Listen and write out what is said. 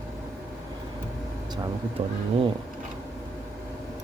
3 คือตัวนี้